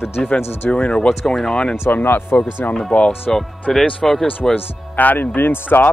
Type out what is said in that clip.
the defense is doing or what's going on, and so I'm not focusing on the ball. So today's focus was adding being stopped.